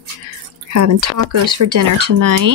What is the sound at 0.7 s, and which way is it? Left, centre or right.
Speech, right.